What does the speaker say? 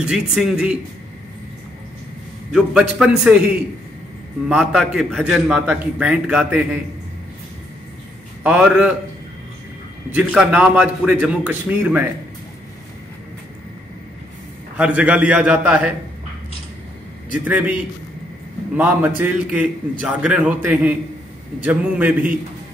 दिलजीत सिंह जी, जो बचपन से ही माता के भजन, माता की बैंट गाते हैं और जिनका नाम आज पूरे जम्मू कश्मीर में हर जगह लिया जाता है। जितने भी माँ मचेल के जागरण होते हैं जम्मू में भी,